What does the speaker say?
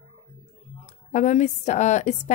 अब हम इस